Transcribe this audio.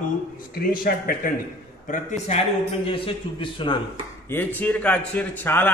Screen shot పెట్టండి. ప్రతి sari open చేసి చూపిస్తున్నాను. ఏ చీరకు ఆ చీర చాలా.